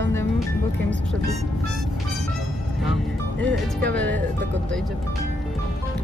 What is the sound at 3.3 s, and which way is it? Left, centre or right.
Speech, centre.